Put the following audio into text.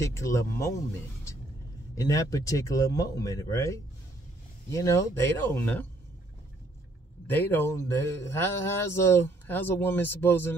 Particular moment. In that particular moment, right? You know, they don't know. They don't know. How's a woman supposed to